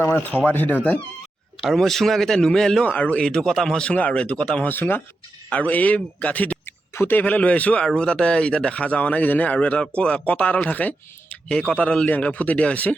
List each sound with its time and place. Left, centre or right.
0.0 s speech: left
1.7 s a man's voice: centre
2.8 s speech: left
3.2 s speech: centre
4.7 s speech: left